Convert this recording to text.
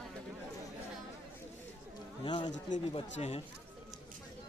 यहाँ जितने भी बच्चे हैं।